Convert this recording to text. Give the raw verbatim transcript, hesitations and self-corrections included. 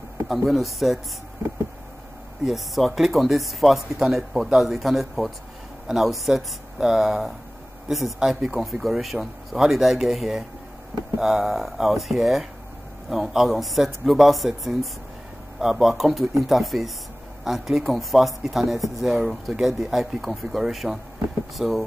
I'm going to set, yes, so I click on this fast Ethernet port, that's the Ethernet port, and I will set, uh, this is I P configuration. So how did I get here? Uh, I was here, um, I was on set global settings, uh, but I come to interface and click on fast Ethernet zero to get the I P configuration. So.